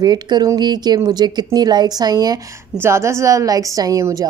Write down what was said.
Wait करूँगी कि मुझे कितनी लाइक्स I हैं, ज़्यादा से ज़्यादा लाइक्स चाहिए मुझे।